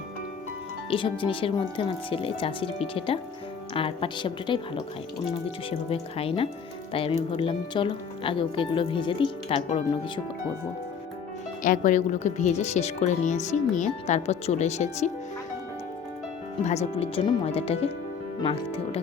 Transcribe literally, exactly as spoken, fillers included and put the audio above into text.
এসব জিনিসের মধ্যে আমার ছেলে চাষির পিঠেটা আর পাটিসাপটাটাই ভালো খায়, অন্য কিছু সেভাবে খায় না। তাই আমি বললাম চলো আগে ওকে এগুলো ভেজে দিই, তারপর অন্য কিছু করব। একবার এগুলোকে ভেজে শেষ করে নিয়েছি, নিয়ে তারপর চলে এসেছি ভাজা পুলির জন্য ময়দাটাকে মাখতে। ওটা।